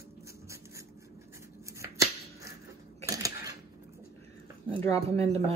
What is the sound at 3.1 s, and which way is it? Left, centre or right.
Camera, centre.